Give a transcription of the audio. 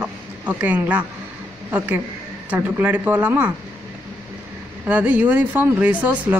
ஓகேங்களா? ஓகே, சாப்டருக்குள்ளாடி போகலாமா? அதாவது யூனிஃபார்ம் ரிசோர்ஸ்.